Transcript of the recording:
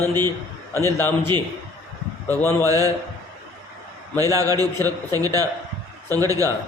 आनंदी, अनिल दामजी, भगवान वायर, महिला आघाडी संघटिका.